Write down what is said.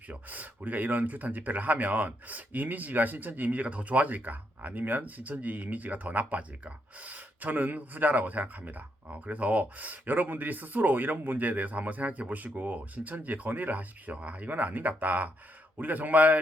우리가 이런 규탄 집회를 하면 이미지가, 신천지 이미지가 더 좋아질까? 아니면 신천지 이미지가 더 나빠질까? 저는 후자라고 생각합니다. 그래서 여러분들이 스스로 이런 문제에 대해서 한번 생각해 보시고 신천지에 건의를 하십시오. 아, 이건 아닌 것 같다. 우리가 정말